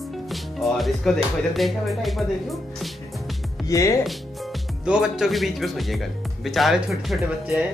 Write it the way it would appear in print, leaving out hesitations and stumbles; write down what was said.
और इसको देखो, इधर देखा बेटा, एक बार देखो, ये दो बच्चों के बीच में सोई है कल। बेचारे छोटे छोटे बच्चे हैं।